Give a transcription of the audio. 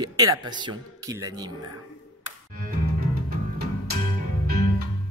Et la passion qui l'anime.